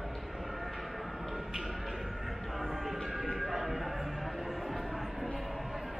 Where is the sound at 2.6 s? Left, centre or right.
Centre.